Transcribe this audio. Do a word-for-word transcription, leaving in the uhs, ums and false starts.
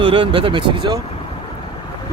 오늘은 매달 며칠이죠?